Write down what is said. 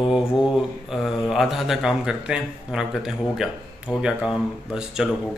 वो आधा आधा काम करते हैं और आप कहते हैं हो गया, हो गया काम, बस चलो हो।